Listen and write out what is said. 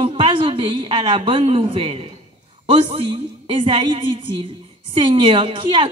N'ont pas obéi à la bonne nouvelle. Aussi, Ésaïe dit-il, Seigneur, qui a